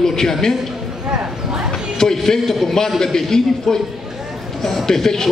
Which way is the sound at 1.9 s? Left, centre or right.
Centre.